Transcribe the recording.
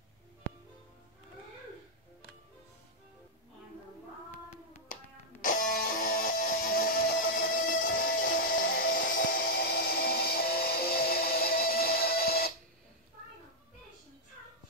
And the long royal nose. The final finishing touch.